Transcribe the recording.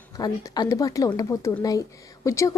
అందుబాటులో ఉండబోతున్నాయి. ఉద్యోగ.